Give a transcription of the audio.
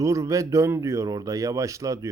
Dur ve dön diyor orada, yavaşla diyor.